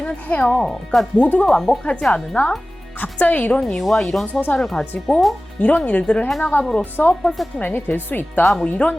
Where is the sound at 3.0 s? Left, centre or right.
Left.